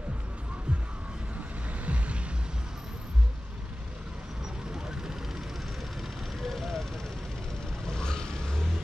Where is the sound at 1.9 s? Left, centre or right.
Right.